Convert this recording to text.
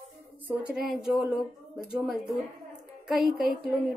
सोच रहे हैं जो लोग, जो मजदूर कई कई किलोमीटर।